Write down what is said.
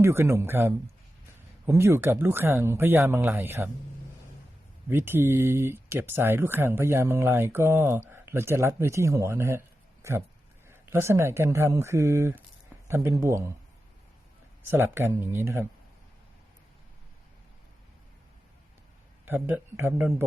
อยู่กับหนุ่มครับ ผมอยู่กับลูกข่างพญามังลายครับ วิธีเก็บสายลูกข่างพญามังลายก็เราจะรัดไว้ที่หัวนะฮะครับ ลักษณะการทำคือทำเป็นบ่วง สลับกันอย่างนี้นะครับ ทับด้านบ